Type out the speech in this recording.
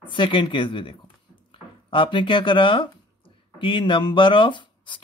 second case भी देखो, आपने क्या करा कि नंबर ऑफ